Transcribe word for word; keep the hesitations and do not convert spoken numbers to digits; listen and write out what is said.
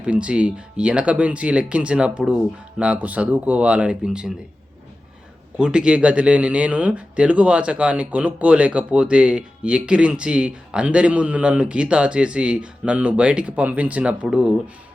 అనిపించి వెనక బెంచి లెక్కించినప్పుడు నాకు చదువుకోవాలనిపించింది. కూటికే గతి లేని నేను తెలుగు వాచకాన్ని కొనుక్కోలేకపోతే ఎక్కిరించి అందరి ముందు నన్ను గీతా చేసి నన్ను బయటికి పంపించినప్పుడు.